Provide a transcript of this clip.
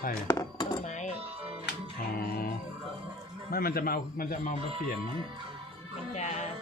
ใช่อะ ต้นไม้ อ๋อ ไม่มันจะมาเอามาเปลี่ยนมั้ง มันจะ